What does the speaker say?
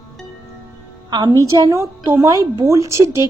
আমি যেন তোমায় বলছি।